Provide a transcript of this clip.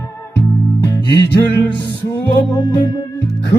잊을 수 없는.